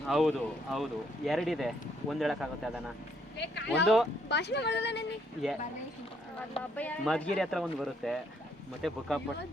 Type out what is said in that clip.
ಹೌದು ಹೌದು, ಎರಡಿದೆ. ಒಂದು ಹೇಳಕ್ಕಾಗುತ್ತೆ ಅದನ್ನ? ಒಂದು ಭಾಷಣ ಮಾಡಲ್ಲ ನೆನ್ನೆ. ಮಧುಗಿರಿ ಹತ್ರ ಒಂದು ಬರುತ್ತೆ, ಮತ್ತೆ ಬುಕ್ಕಾಪಟ್.